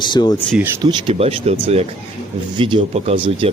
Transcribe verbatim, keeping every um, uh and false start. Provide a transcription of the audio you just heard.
Все, ці штучки, бачите, оце як в відео показують, як.